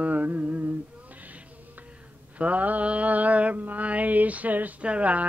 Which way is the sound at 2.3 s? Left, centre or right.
Right.